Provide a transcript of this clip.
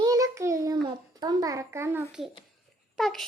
നീലക്കിളിയും ഒപ്പം പറക്കാൻ നോക്കി. പക്ഷെ.